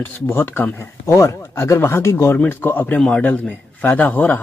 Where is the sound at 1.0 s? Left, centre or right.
Left.